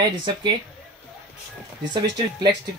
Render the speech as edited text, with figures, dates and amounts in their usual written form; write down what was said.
है ऋषभ के, Rishabh steel flex.